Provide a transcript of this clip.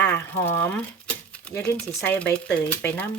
หอม ยายลินสิใส่ใบเตยไปนำ